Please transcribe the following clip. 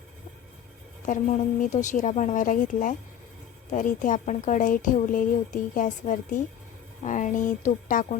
तर म्हणून मी तो शिरा बनवायला घेतला आहे. तर इथे आपण कढई ठेवलेली होती गॅसवरती आणि तूप टाकून.